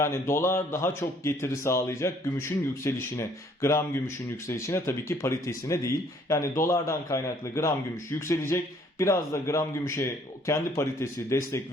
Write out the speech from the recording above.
Yani dolar daha çok getiri sağlayacak gümüşün yükselişine, gram gümüşün yükselişine, tabii ki paritesine değil. Yani dolardan kaynaklı gram gümüş yükselecek. Biraz da gram gümüşe kendi paritesi destek.